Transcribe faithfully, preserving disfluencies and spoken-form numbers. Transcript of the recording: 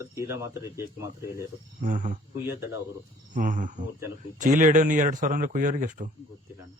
ಚೀಲ ಮಾತ್ರ ರಿಜೆಕ್ಟ್ ಮಾತ್ರ ಎಳೆಯೋದು. ಹಾಂ ಹಾಂ ಕುಯ್ಯೋದಲ್ಲ ಅವರು. ಹಾಂ ಹಾಂ ಮೂರು ಜನ ಕುಯ್ತಾರೆ. ಚೀಲ ಎಡೆಯೋನಿ ಎರಡು ಸಾವಿರ ಅಂದ್ರೆ ಕುಯ್ಯೋರಿಗೆ ಎಷ್ಟು? ಗೊತ್ತಿಲ್ಲ ಅಣ್ಣ.